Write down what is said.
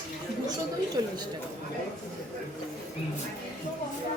202 40 টাকা।